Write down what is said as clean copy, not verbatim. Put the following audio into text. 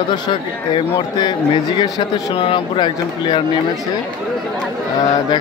দর্শক, এই মুহূর্তে ম্যাজিকের সাথে সোনারামপুরে একজন প্লেয়ার নেমেছে।